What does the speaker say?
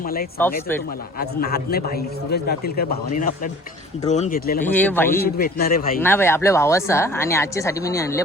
मला एक सांगायचं speed. तुम्हाला, आज नाद नाही भाई, सूरज दातीलकर भावाने ना आपला ड्रोन घेतलेला. हे भाई. शूट भेटणार आहे भाई. नाही भाई, आपल्या भावाचा आणि आजच्यासाठी मी आणले.